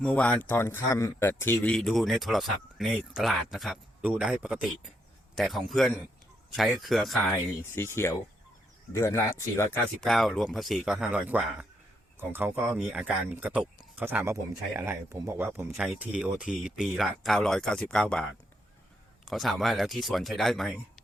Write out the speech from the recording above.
เมื่อวานตอนค่ำเปิดทีวีดูในโทรศัพท์ในตลาดนะครับ ดูได้ปกติ แต่ของเพื่อนใช้เครือข่ายสีเขียว เดือนละ 499 รวมภาษีก็ 500 กว่า ของเขาก็มีอาการกระตุก เขาถามว่าผมใช้อะไร ผมบอกว่าผมใช้ TOT ปีละ 999 บาท เขาถามว่าแล้วที่สวนใช้ได้ไหม